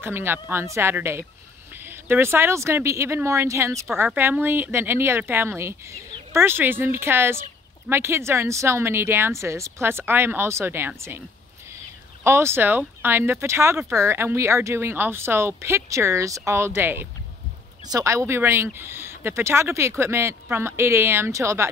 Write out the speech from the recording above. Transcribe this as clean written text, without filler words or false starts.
Coming up on Saturday. The recital is going to be even more intense for our family than any other family. First reason, because my kids are in so many dances, plus I'm also dancing. Also, I'm the photographer and we are doing also pictures all day. So I will be running the photography equipment from 8 a.m. till about